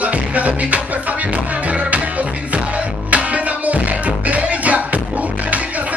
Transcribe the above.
La vieja de mi compa está bien buena, me arrepiento sin saber. Me enamoré de ella, una chica.